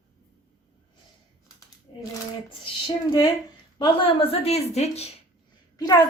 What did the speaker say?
Evet, şimdi balığımızı dizdik. Biraz